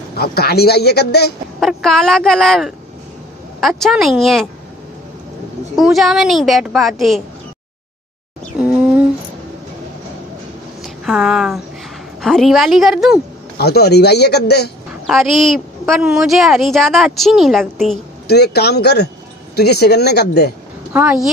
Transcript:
अब काली वाली कर दे। पर काला कलर अच्छा नहीं है, पूजा में नहीं बैठ पाते। हाँ, हरी वाली कर दूं? हाँ तो हरी वाली कर दे। हरी, पर मुझे हरी ज्यादा अच्छी नहीं लगती। तू एक काम कर, तुझे सिगरने कर दे। हाँ, ये।